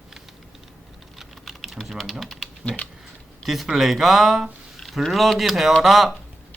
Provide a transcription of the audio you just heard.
잠시만요. 네. 디스플레이가 블럭이 되어라.